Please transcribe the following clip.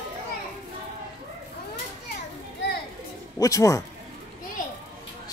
Which one? This.